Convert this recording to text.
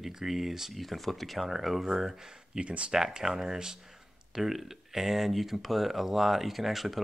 Degrees. You can flip the counter over. You can stack counters there, and you can put a lot, you can actually put